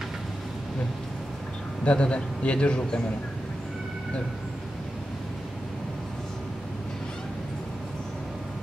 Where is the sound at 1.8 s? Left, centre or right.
Left.